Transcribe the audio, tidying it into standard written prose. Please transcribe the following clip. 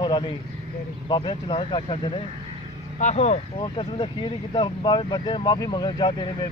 والی۔ کیہڑی؟ بابے چالان کر چھڈدے نیں۔ آہو۔ اوہ قسم دے اخیر ہی کیتا، بندے معافی منگن جا، تیرے۔